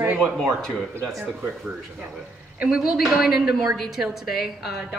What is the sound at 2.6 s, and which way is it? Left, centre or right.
A woman's voice, centre.